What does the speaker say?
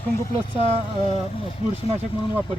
फंगो प्लसचा बुरशीनाशक म्हणून वापर.